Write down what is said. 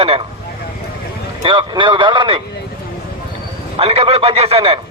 నేను ఒక వెల్డర్ని, అన్ని కంపెనీలు పనిచేశాను నేను.